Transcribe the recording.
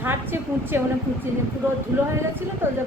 ঝাড়ছে, পুঁতছে, মানে পুঁতছে, পুরো ধুলো হয়ে গেছিলো তো।